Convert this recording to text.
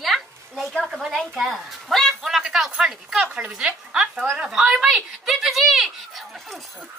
लइका के बोलाई का? बोला बोला के का उखाड़ लेबी, का उखाड़ लेबी रे? हां? तोरा। ओए भाई दीदी जी।